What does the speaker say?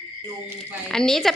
อันนี้จะ